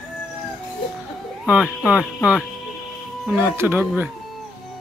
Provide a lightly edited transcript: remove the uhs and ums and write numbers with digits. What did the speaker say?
আয় আয় আয়, মনে হচ্ছে ঢুকবে।